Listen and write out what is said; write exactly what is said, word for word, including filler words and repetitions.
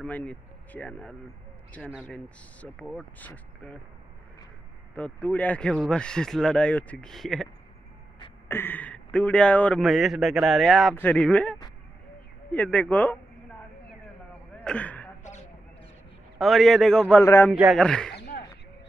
My channel channel in support subscribe. तो तूड़िया के versus लड़ाई हो चुकी है। तूड़िया और महेश टकरा रहे हैं आप शरीर में, ये देखो। और ये देखो बलराम क्या कर रहे हैं।